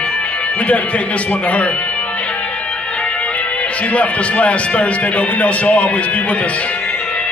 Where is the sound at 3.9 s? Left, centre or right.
Left.